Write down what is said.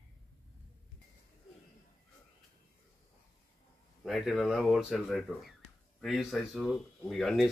నైటీలన్నా wholesale rate, free size మీకు అన్ని.